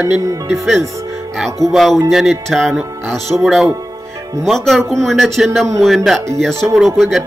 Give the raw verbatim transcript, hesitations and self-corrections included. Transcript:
Ne defense akubaawo nnya n'ettaano asobolawo. Mu mwaka lukumi mwenda kyenda mu mwenda yasobola okwegatta.